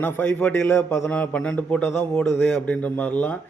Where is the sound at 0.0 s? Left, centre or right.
Left; by 2.6 s centre.